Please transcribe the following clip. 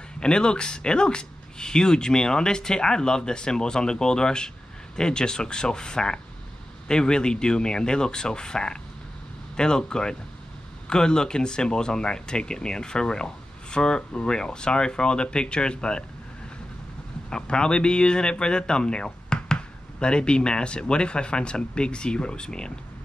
And it looks huge, man. On this ticket, I love the symbols on the Gold Rush. They just look so fat. They really do, man. They look so fat. They look good. Good looking symbols on that ticket, man. For real. For real. Sorry for all the pictures, but I'll probably be using it for the thumbnail. Let it be massive. What if I find some big zeros, man?